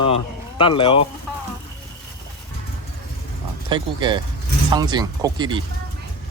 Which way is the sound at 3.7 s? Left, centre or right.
Centre.